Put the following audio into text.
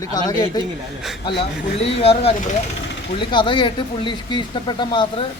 പുള്ളി കഥ കേട്ട്, അല്ല, പുള്ളി വേറെ കാര്യം പറയാം, പുള്ളി കഥ കേട്ട് പുള്ളിക്ക് ഇഷ്ടപ്പെട്ട മാത്രമേ.